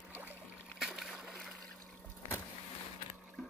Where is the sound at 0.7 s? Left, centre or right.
Centre.